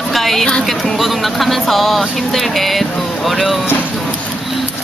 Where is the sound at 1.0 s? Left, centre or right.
Centre.